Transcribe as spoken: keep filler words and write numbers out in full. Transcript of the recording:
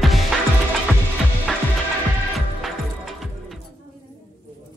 (no speech)